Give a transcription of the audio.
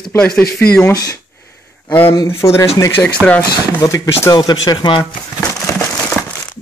De PlayStation 4, jongens. Voor de rest niks extra's wat ik besteld heb, zeg maar.